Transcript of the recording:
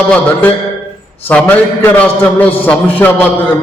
అంటే సమైక్య రాష్ట్రంలో శంషాబాద్.